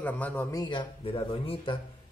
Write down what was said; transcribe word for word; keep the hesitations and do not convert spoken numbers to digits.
La mano amiga de la doñita.